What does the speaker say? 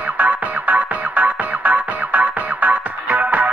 (no speech)